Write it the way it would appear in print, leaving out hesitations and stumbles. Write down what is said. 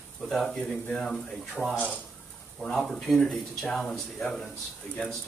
without giving them a trial or an opportunity to challenge the evidence against